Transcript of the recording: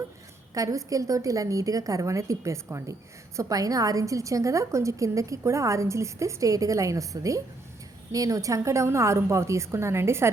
Curve scale తోటి ఇలా నీట్గా కర్వ్ అనేది తిప్పేసుకోండి. సో పైన 6 ఇంచులు ఇచ్చాం కదా, కొంచెం కిందకి కూడా 6 ఇంచులు ఇస్తే స్ట్రేట్గా లైన్ వస్తుంది. నేను చంక డౌన్ 6.25 తీసుకున్నానండి.